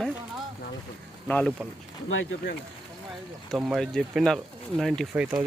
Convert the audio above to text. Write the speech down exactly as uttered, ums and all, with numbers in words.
నాలుగు పళ్ళు. తొంభై ఐదు చెప్పినారు, ninety five thousand.